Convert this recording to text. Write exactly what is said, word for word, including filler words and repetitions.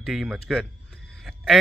Do you much good.